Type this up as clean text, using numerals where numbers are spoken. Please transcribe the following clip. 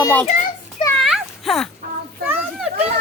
Aldık. Ha.